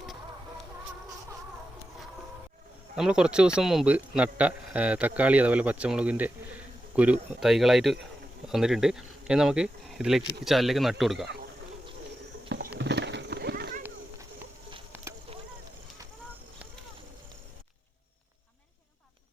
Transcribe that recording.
നമ്മൾ കുറച്ച് ദിവസം മുമ്പ് നട്ട തക്കാളി അതുപോലെ പച്ചമുളകിന്റെ കുരു തൈകളായിട്ട് വന്നിട്ടുണ്ട്. ഇനി നമുക്ക് ഇതിലേക്ക് ഈ ചാലിലേക്ക് നട്ടു കൊടുക്കാം.